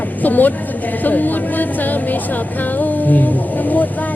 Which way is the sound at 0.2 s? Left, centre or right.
Left.